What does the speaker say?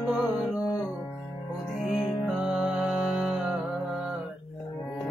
করো অধিকার।